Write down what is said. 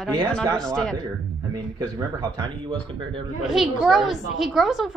He has gotten a lot bigger. I mean, because remember how tiny he was compared to everybody? He grows over.